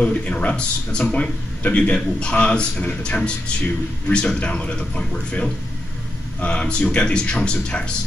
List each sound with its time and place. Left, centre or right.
0.0 s a man's voice: left